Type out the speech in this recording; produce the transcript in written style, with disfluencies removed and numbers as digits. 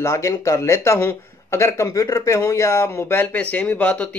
Login कर लेता हूँ। अगर कंप्यूटर पे हूँ या मोबाइल पे सेम ही बात होती।